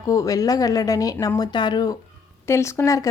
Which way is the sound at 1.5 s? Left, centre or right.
Left.